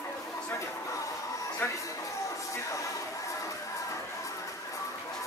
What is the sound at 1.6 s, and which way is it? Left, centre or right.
Music, left.